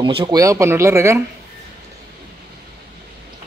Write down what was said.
Mucho cuidado para no irla a regar.